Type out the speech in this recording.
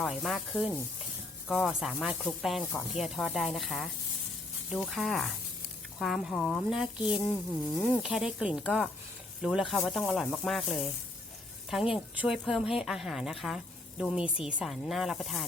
ร่อยมากขึ้น ก็สามารถคลุกแป้งก่อนที่จะทอดได้นะคะ ดูค่ะ ความหอมน่ากินแค่ได้กลิ่นก็รู้แล้วค่ะว่าต้องอร่อยมากๆเลย ทั้งยังช่วยเพิ่มให้อาหารนะคะ ดูมีสีสันน่ารับประทาน